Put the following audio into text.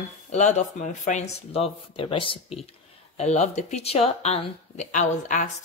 A lot of my friends love the recipe. I love the picture, and I was asked.